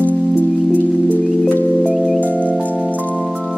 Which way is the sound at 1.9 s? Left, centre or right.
Centre.